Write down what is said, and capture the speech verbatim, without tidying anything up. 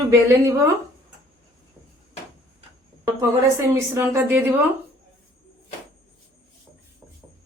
বেলে নিব। অল্প করে সেই মিশ্রণটা দিয়ে দিব।